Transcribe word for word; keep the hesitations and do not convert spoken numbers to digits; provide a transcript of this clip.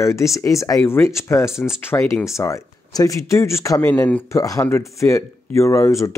This is a rich person's trading site. So if you do just come in and put a hundred fiat euros or